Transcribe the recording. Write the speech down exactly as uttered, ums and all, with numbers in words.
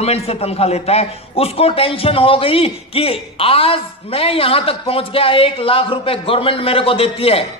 से तनख्वाह लेता है। उसको टेंशन हो गई कि आज मैं यहां तक पहुंच गया, एक लाख रुपए गवर्नमेंट मेरे को देती है।